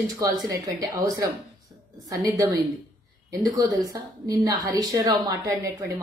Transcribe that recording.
ఆలోచించుకోవాల్సినటువంటి అవసరం సన్నిద్ధమైంది. ఎందుకో తెలుసా? నిన్న హరీశ్వరరావు మాట్లాడినటువంటి